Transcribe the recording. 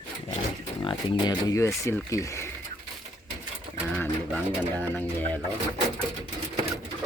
Yan, ang ating yellow US Silky. Yan, di ba? Ang ganda na ng yellow.